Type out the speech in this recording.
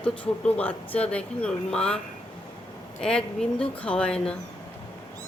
তো ছোট বাচ্চা দেখেন, ওর মা এক বিন্দু খাওয়ায় না।